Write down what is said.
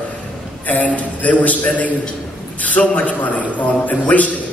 And they were spending so much money on and wasting.